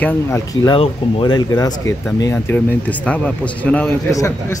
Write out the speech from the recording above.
Que han alquilado, como era el GRAS, que también anteriormente estaba posicionado en este lugar.